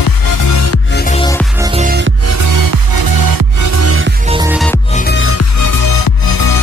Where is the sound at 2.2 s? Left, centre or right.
Right.